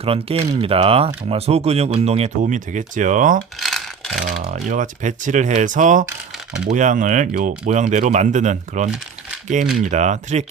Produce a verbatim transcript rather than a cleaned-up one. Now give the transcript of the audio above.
그런 게임입니다. 정말 소근육 운동에 도움이 되겠지요. 자, 이와 같이 배치를 해서 모양을 요 모양대로 만드는 그런 게임입니다. 트릭.